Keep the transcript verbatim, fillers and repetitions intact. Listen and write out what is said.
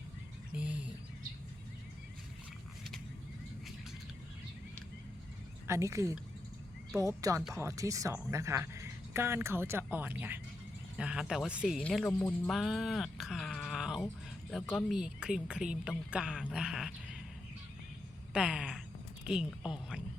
นี่ อันนี้คือ โป๊ปจอห์นพอลที่สองนะคะ ก้านเขาจะอ่อนไง นะคะ แต่ว่าสีเนี่ยละมุนมากขาว แล้วก็มีครีมครีมตรงกลางนะคะ แต่กิ่งอ่อน